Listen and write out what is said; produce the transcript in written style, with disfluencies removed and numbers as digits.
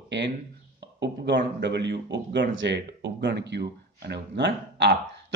N ઉપગણ W, ઉપગણ Z, ઉપગણ ક્યુ અને ઉપગણ R.